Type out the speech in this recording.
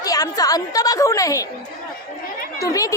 की आमचा अंत बघू नये तुम्ही.